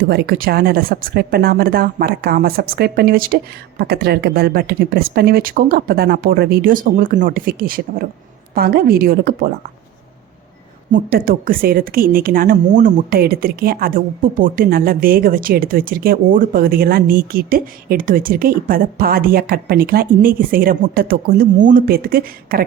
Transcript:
இது வரைக்கும் சேனலை சப்ஸ்கிரைப் பண்ணாமல் இருந்தால் மறக்காமல் சப்ஸ்கிரைப் பண்ணி வச்சுட்டு பக்கத்தில் இருக்க பெல் பட்டனை ப்ரெஸ் பண்ணி வச்சுக்கோங்க. அப்போ தான் நான் போடுற வீடியோஸ் உங்களுக்கு நோட்டிஃபிகேஷன் வரும். வாங்க வீடியோவுக்கு போகலாம். முட்டை தொக்கு செய்கிறதுக்கு இன்றைக்கி நான் 3 முட்டை எடுத்திருக்கேன். அதை உப்பு போட்டு நல்லா வேக வச்சு எடுத்து வச்சுருக்கேன். ஓடு பகுதியெல்லாம் நீக்கிட்டு எடுத்து வச்சுருக்கேன். இப்போ அதை பாதியாக கட் பண்ணிக்கலாம். இன்றைக்கி செய்கிற முட்டை தொக்கு வந்து 3 பேர்த்துக்கு.